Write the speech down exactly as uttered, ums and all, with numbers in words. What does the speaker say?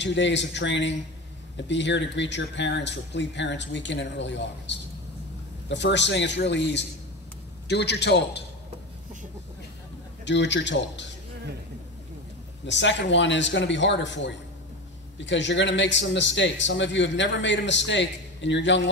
Two days of training and be here to greet your parents for Plea Parents Weekend in early August. The first thing is really easy. Do what you're told. Do what you're told. And the second one is gonna be harder for you because you're gonna make some mistakes. Some of you have never made a mistake in your young life.